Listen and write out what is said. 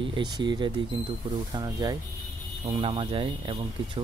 এই সিঁড়িটা দিয়ে কিন্তু উপরে উঠানো যায় এবং নামা যায় এবং কিছু।